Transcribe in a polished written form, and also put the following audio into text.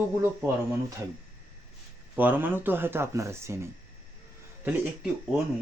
কতগুলো পরমাণু থাকবে? পরমাণু তো হয়তো আপনারা চেনেন। তাহলে একটি অণু।